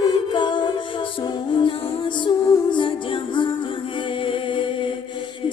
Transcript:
का सूना सूना जहां है।